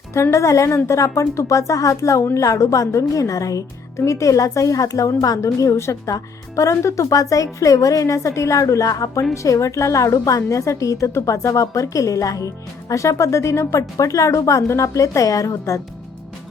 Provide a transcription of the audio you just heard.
थंड झाल्यानंतर आपण तुपाचा हात लावून लाडू बांधून घेणार आहे. तुम्ही तेलाचाही हात लावून बांधून घेऊ शकता, परंतु तुपाचा एक फ्लेवर येण्यासाठी लाडूला आपण शेवटला लाडू बांधण्यासाठी इथं तुपाचा वापर केलेला आहे. अशा पद्धतीनं पटपट लाडू बांधून आपले तयार होतात.